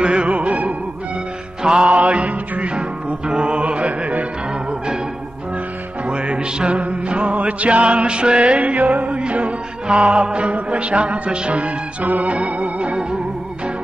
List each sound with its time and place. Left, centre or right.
0.0 s music: right
6.0 s music: right